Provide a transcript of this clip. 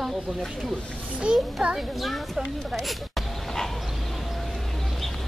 Super. Habt ihr gesehen, was da unten 30?